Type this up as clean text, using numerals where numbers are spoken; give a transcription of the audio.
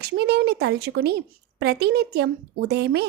లక్ష్మీదేవిని తలుచుకుని ప్రతినిత్యం ఉదయమే.